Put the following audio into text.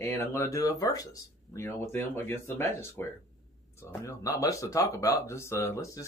And I'm going to do a versus, you know, with them against the Magisquare. So, you know, not much to talk about. Just let's just